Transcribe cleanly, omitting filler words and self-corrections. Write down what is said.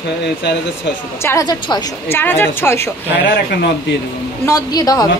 4600। 4600, 4600। টায়রার একটা নথ দিয়ে দেবো। নথ দিয়ে দেওয়া হবে।